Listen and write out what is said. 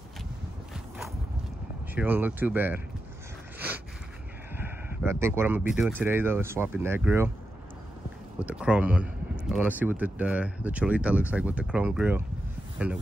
She don't look too bad. But I think what I'm gonna be doing today though is swapping that grill with the chrome one. I want to see what the Cholita looks like with the chrome grill and the